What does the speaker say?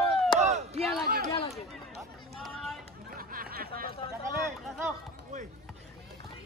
Dia lagi, dia lagi.